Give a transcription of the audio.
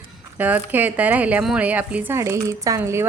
खेळता राहिल्यामुळे आपली झाडे ही चांगली.